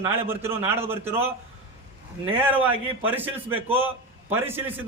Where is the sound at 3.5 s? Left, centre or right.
Right.